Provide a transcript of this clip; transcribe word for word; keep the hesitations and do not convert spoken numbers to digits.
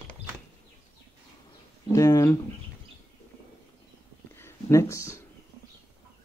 Then next.